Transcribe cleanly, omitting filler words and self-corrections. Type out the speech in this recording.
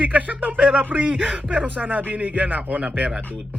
Gcash ng pera, pre. Pero sana binigyan ako ng pera, dude.